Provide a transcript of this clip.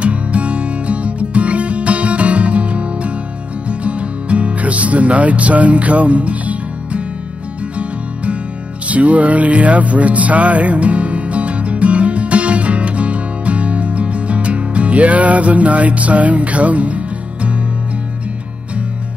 'Cause the nighttime comes too early every time. Yeah, the nighttime comes.